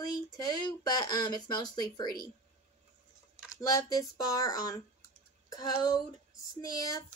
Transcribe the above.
Too, but it's mostly fruity. Love this bar on Code Sniff.